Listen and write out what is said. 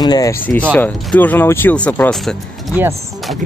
Приземляешься, и все. Ты уже научился просто. Yes.